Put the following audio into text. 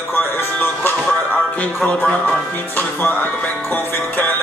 Car, extra little car, RP, car, RP, 24, I can make a cool 50 Cadillac.